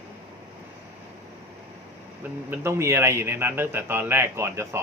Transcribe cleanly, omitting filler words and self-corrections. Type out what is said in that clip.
มันต้องมีอะไรอยู่ในนั้นตั้งแต่ตอนแรกก่อนจะสอบ